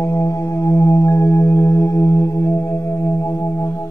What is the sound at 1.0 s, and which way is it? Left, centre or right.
Singing bowl, left.